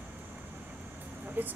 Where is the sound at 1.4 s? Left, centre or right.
Right.